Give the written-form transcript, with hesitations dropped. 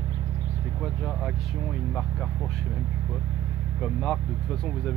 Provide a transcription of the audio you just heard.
C'était quoi déjà? Action et une marque Carrefour, je sais même plus quoi. Comme marque, de toute façon vous avez